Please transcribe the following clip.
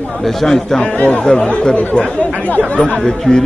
Les gens étaient encore vers l'hôtel de Golfe. Donc les tueries.